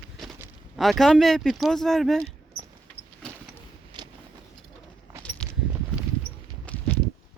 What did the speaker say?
Hakan Bey, bir poz ver be.